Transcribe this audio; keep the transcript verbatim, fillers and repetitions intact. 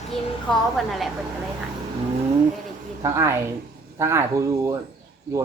กินคอเพิ่นนั่นแหละเพิ่นก็เลยให้ อืม เลยได้กิน ทางอ้ายทางอ้ายผู้อยู่อยู่